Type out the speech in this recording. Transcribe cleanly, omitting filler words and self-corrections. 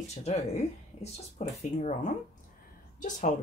To do is just put a finger on them, just hold